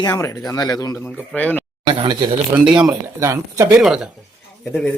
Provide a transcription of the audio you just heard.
Camera എടുക്കാം, എന്നാലേ അതുകൊണ്ട് നിങ്ങൾക്ക് പ്രയോജനം കാണിച്ചു തരാം. ഫ്രണ്ട് ക്യാമറ ഇല്ല. ഇതാണ് അച്ഛാ, പേര് പറഞ്ഞാ? എന്റെ പേര്.